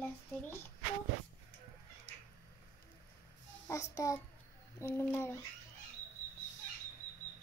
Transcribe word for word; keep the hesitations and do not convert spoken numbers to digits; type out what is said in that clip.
Asterisco hasta el número.